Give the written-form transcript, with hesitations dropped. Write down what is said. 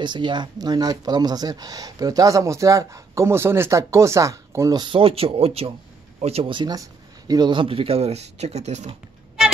Eso ya no hay nada que podamos hacer. Pero te vas a mostrar cómo son esta cosa con los 8 bocinas y los dos amplificadores. Chécate esto.